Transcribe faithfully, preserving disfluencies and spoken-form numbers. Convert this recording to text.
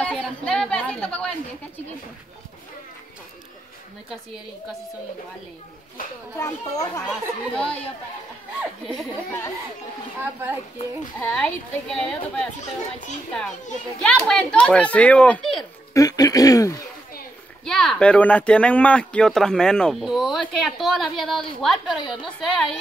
Dame un pedacito para Wendy, es que es chiquito. No es casi, casi son iguales. Tramposa. Ah, sí. No, yo para. Ah, ¿para quién? Ay, te que le dé otro pedacito de una chica. Ya, pues entonces. Pues sí, vos. Ya. Pero unas tienen más que otras menos. No, es que ya todas las había dado igual, pero yo no sé, ahí.